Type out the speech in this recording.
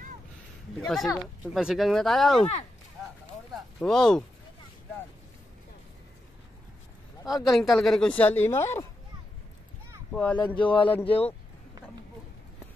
Pasigang na tayo. Wow. Ah, galing talaga ni Konsyal Imar. Walang Diyo, walang Diyo.